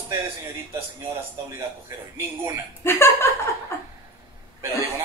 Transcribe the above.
Ustedes, señoritas, señoras, está obligada a coger hoy. Ninguna. Pero digo, una